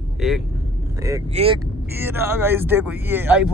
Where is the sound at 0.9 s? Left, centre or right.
Centre.